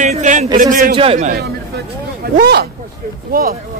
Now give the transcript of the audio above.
Is this a joke, mate? What? What?